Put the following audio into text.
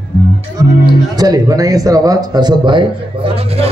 चलिए बनाइए सर आवाज अरशद भाई।